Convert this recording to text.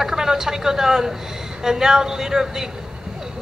Sacramento Taiko-dan, and now the leader of the